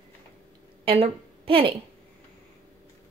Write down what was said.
and the penny.